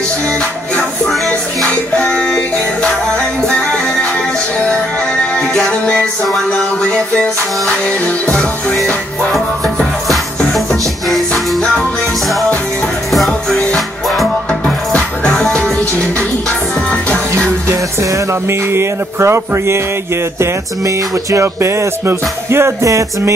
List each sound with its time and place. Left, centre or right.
1.0 s music: centre
2.0 s music: left
3.4 s music: centre
8.3 s music: centre
10.5 s music: centre
13.1 s music: centre
15.6 s music: centre
18.5 s speech: right